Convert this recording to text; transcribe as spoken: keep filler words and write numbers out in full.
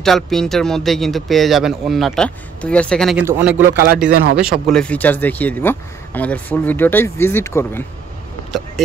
Digital প্রিন্টের মধ্যেই কিন্তু পেয়ে যাবেন ওড়নাটা। তো ভিউয়ার্স, এখানে কিন্তু অনেকগুলো কালার ডিজাইন হবে, সবগুলো ফিচার্স দেখিয়ে দিব, আমাদের ফুল ভিডিওটাই ভিজিট করবেন। তো।